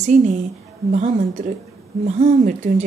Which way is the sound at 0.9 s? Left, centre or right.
Right.